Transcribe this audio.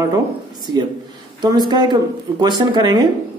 Of CF। तो हम इसका एक क्वेश्चन करेंगे।